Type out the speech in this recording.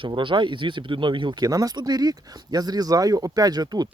Врожай, і звідси підуть нові гілки. На наступний рік я зрізаю, опять же тут.